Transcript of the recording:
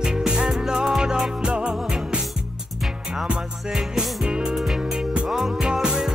And Lord of Lords. I'm a saying, conquering.